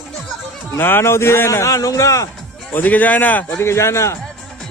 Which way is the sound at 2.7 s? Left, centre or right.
Left.